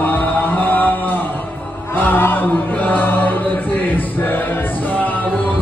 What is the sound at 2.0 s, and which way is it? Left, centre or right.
Music, left.